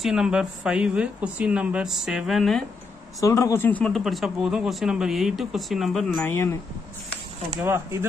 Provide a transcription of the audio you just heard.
Question number 5, question number 7, சொல்கிற questions மட்டும் படித்தா போதும். Question number 8, question number 9. ஓகேவா? இது.